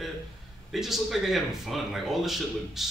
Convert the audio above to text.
They just look like they having fun. Like all this shit looks